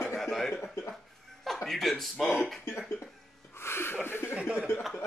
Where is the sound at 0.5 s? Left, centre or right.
Left.